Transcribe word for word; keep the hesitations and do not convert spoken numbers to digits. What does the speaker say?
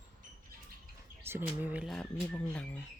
สิได้มีเวลามีหม้องนั่ง